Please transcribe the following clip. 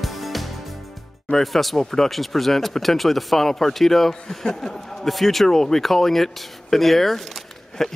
Merry Festival Productions presents potentially the final partido. The future will be calling it in the air.